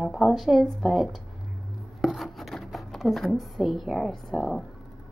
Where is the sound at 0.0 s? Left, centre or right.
Centre.